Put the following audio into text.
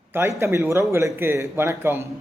தாய் தமிழ் உறவுகளுக்கு வணக்கம்.